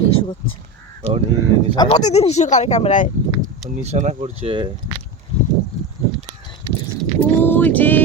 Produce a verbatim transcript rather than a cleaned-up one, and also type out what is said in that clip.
হিসু করছে। ও নি- নিশানা আর প্রতিদিন হিসু করে ক্যামেরায়। ও নিশানা করছে। ওই যে।